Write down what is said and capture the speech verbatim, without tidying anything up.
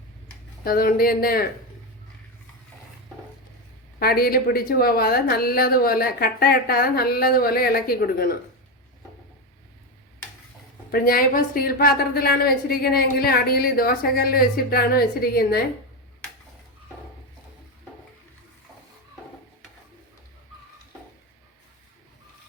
അതുകൊണ്ട് തന്നെ അടിയിൽ പിടിച്ചു പോവാതെ നല്ലതുപോലെ കട്ട കെട്ടാതെ നല്ലതുപോലെ ഇളക്കി കൊടുക്കണം. ഇപ്പം ഞാനിപ്പോൾ സ്റ്റീൽ പാത്രത്തിലാണ് വെച്ചിരിക്കണമെങ്കിൽ അടിയിൽ ദോശക്കല്ല് വെച്ചിട്ടാണ് വെച്ചിരിക്കുന്നത്.